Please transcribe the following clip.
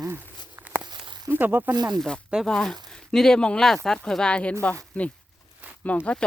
มันก็บ่ปานนั้นดอกแต่ว่า นี่เด้หมองล่าสัตว์ข่อยว่าเห็นบ่นี่ หมองเขาจ